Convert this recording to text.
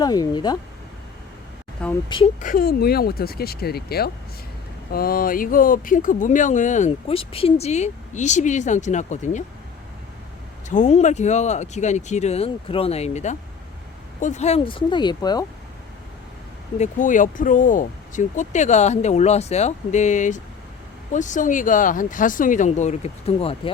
입니다. 다음 핑크 무명부터 소개시켜 드릴게요. 이거 핑크 무명은 꽃이 핀 지 20일 이상 지났거든요. 정말 개화 기간이 길은 그런 아이입니다. 꽃 화형도 상당히 예뻐요. 근데 그 옆으로 지금 꽃대가 한 대 올라왔어요. 근데 꽃송이가 한 5송이 정도 이렇게 붙은 것 같아요.